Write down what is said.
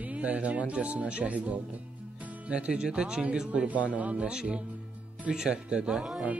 Qəhrəmancasına şəhid oldu. Nəticədə Çingiz Qurbanovun nəşi 3 həftədə.